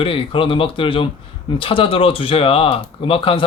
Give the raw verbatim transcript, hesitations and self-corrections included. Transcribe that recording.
그런 음악들을 좀 찾아 들어 주셔야 음악하는.